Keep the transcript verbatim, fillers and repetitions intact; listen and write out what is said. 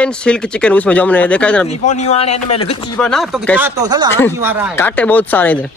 Silk chicken उसमें जो हमने देखा था ना, कांटे बहुत सारे इधर।